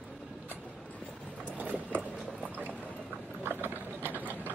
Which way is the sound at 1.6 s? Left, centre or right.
Right.